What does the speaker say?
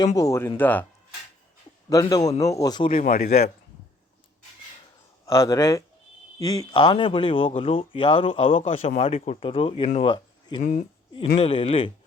ಎಂಬುವವರಿಂದ ದಂಡವನ್ನು ವಸೂಲಿ ಮಾಡಿದೆ. ಆದರೆ ಈ ಆನೆ ಬಳಿ ಹೋಗಲು ಯಾರು ಅವಕಾಶ ಮಾಡಿಕೊಟ್ಟರು ಎನ್ನುವ ಹಿನ್ನೆಲೆಯಲ್ಲಿ.